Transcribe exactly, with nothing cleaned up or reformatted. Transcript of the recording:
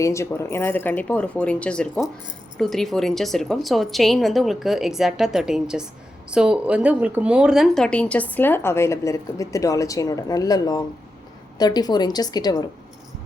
ரேஞ்சுக்கு வரும். ஏன்னா இது கண்டிப்பாக ஒரு ஃபோர் இன்ச்சஸ் இருக்கும், two three four inches இருக்கும். ஸோ செயின் வந்து உங்களுக்கு எக்ஸாக்டாக thirty inches. So வந்து உங்களுக்கு மோர் தென் தேர்ட்டி இன்ச்சஸில் அவைலபிள் இருக்குது. வித் டாலர் செயினோட நல்ல long thirty four inches கிட்ட வரும்.